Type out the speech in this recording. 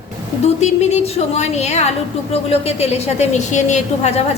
2-3 minute সময় নিয়ে আলুর টুকরোগুলোকে তেলের সাথে মিশিয়ে নিয়ে একটু ভাজা ভাজা।